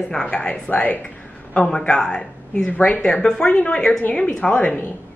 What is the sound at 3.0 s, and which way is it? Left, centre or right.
A woman's voice, centre.